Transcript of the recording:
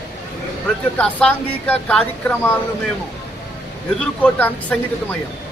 ప్రతి ఒక్క అసాంఘిక కార్యక్రమాలను మేము ఎదుర్కోవటానికి సంఘటితమయ్యాం.